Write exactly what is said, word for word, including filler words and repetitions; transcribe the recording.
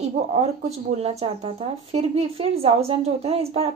ईबो और कुछ बोलना चाहता था, फिर भी फिर जाओजान जो होता है ना, इस बार।